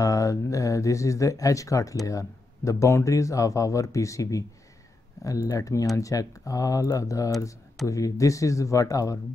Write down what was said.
This is the edge cut layer, the boundaries of our PCB. Let me uncheck all others. This is what our